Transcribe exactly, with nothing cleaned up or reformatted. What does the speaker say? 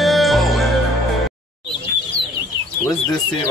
Who is this?